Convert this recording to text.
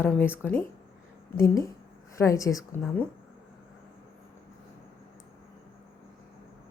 వేసుకొని దీన్ని ఫ్రై చేసుకుందాము.